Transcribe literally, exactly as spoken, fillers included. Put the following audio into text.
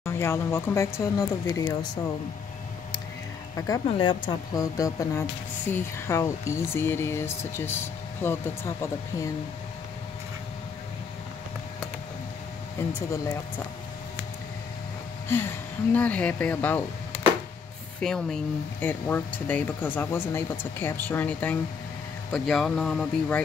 Y'all, and welcome back to another video. So I got my laptop plugged up and I see how easy it is to just plug the top of the pen into the laptop. I'm not happy about filming at work today because I wasn't able to capture anything, but y'all know I'm gonna be right